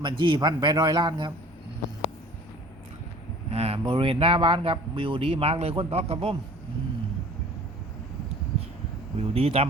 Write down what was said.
บัญชี1,800 ล้านครับ บริเวณหน้าบ้านครับวิวดีมากเลยคนตอกครับผม วิวดีตาม